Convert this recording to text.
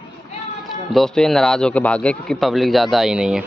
दोस्तों ये नाराज़ होकर भाग गए क्योंकि पब्लिक ज़्यादा आई नहीं है।